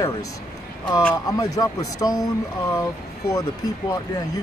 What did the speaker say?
Harris. I'm gonna drop a stone for the people out there in